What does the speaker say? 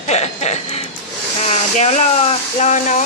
เดี๋ยวรอน้อง